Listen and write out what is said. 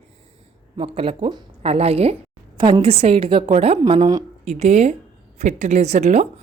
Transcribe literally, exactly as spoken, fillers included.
మొక్కలకు. అలాగే ఫంగిసైడ్గా కూడా మనం ఇదే ఫెర్టిలైజర్లో.